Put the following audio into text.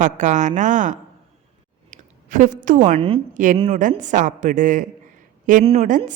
पकाना. Fifth one, என்னுடன் சாப்பிடு. என்னுடன்.